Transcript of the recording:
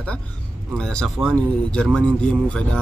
Safwaan Jarmaniin deemuu fedha.